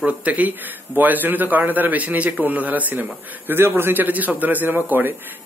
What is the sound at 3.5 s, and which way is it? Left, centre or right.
A man's voice, right.